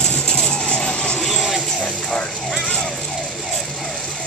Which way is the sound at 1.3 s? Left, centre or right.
Centre.